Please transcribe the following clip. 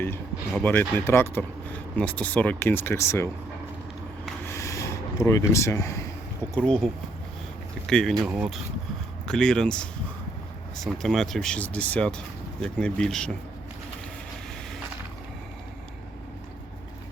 Габаритний трактор на 140 кінських сил. Пройдемося по кругу. Такий у нього от кліренс сантиметрів 60, як не більше.